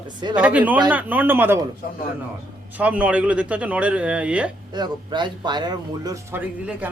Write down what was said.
এটা কি নর না, নর না মাদা বলো? সব নর। সব নর, এগুলো দেখতে পাচ্ছ নরের ইয়ে। দেখো প্রাইস, পায়রার মূল্য সঠিক দিলে কেন।